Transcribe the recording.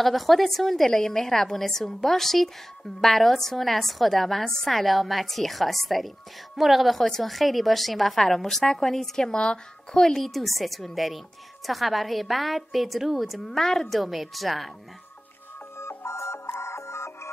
مراقب خودتون، دلای مهربونتون باشید. براتون از خداوند سلامتی خواست داریم. مراقب خودتون خیلی باشین و فراموش نکنید که ما کلی دوستتون داریم. تا خبرهای بعد، بدرود مردم جان.